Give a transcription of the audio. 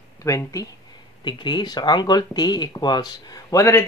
120 degrees. So angle T equals 180.